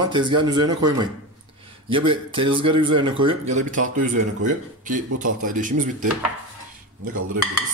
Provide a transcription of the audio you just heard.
Tezgahın üzerine koymayın. Ya bir tel ızgara üzerine koyun ya da bir tahta üzerine koyun. Ki bu tahtayla işimiz bitti. Bunu da kaldırabiliriz.